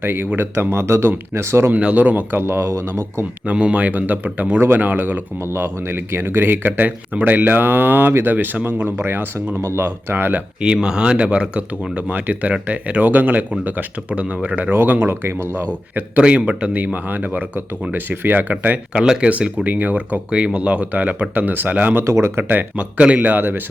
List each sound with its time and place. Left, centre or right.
0.0 s speech: right
1.7 s speech: right
3.4 s speech: right
5.5 s speech: right
10.6 s speech: centre
14.8 s speech: right
16.0 s speech: right
18.9 s speech: centre
22.0 s speech: right
22.4 s speech: right